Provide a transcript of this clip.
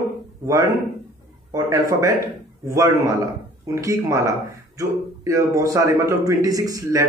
वर्ण और अल्फाबेट वर्णमाला, उनकी एक माला जो बहुत सारे मतलब 26